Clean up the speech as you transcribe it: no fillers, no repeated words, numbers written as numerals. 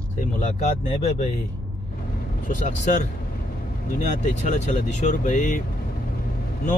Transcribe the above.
سے ملاقات نے بے بھائی۔ سوس اکثر دنیا تے چھلا چھلا دیشور بھائی۔ نو۔